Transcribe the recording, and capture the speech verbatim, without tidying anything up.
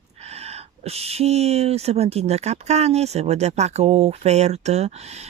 Și să vă întindă capcane, să vă facă o ofertă.